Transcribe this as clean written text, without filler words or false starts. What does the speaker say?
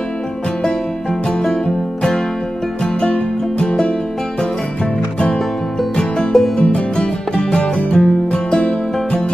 (no speech)